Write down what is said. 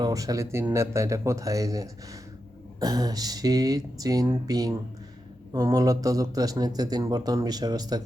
প্রভাবশালী তিন নেতা, এটা কোথায়? এই যে শি জিনপিং মূলত যুক্তরাষ্ট্রের নেতৃত্বাধীন বর্তমান বিশ্ব ব্যবস্থাকে।